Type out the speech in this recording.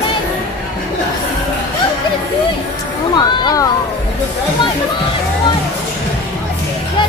Oh my god. Come on, come on, come on.